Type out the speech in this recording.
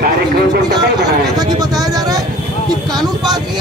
कार्यक्रम को सफल बनाएं। जैसा कि बताया जा रहा है कि कानून पास नहीं है।